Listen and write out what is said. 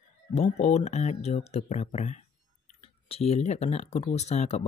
បងប្អូនអាចយកទៅប្រើប្រាស់ជាលក្ខណៈគ្រួសារក៏